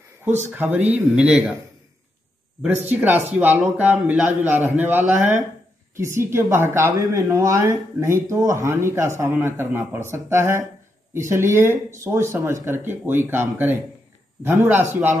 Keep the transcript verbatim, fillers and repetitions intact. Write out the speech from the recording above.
खुशखबरी मिलेगा। वृश्चिक राशि वालों का मिला जुला रहने वाला है। किसी के बहकावे में न आए, नहीं तो हानि का सामना करना पड़ सकता है, इसलिए सोच समझ करके कोई काम करें। धनु राशि वालों।